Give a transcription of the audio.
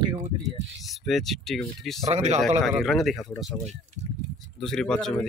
कबूतरी है, सफेद चिट्टी कबूतरी, रंग दिखा थोड़ा, रंग दिखा थोड़ा सा भाई, दूसरी बाजू में।